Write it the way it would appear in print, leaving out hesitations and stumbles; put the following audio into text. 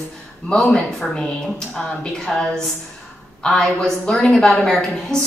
Moment for me because I was learning about American history.